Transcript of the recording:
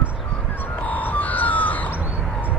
(no speech)